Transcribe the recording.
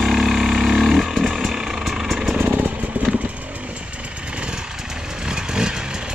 (no speech)